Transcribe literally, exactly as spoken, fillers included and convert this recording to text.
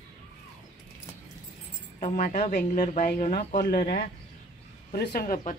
Tomato, Bangalore ବାଇଗଣ, କଲରା, ଭୃସଙ୍ଗ ପତ୍ର।